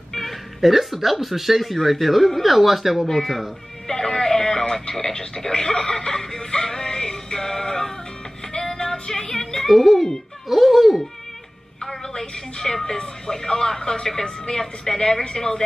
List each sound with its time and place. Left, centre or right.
0.1 s music: centre
0.7 s speech: centre
3.1 s a woman's voice: centre
3.8 s music: centre
4.9 s speech: left
5.9 s synthetic singing: centre
8.9 s music: left
9.4 s a sound: centre
9.7 s speech: centre
12.1 s a woman's voice: centre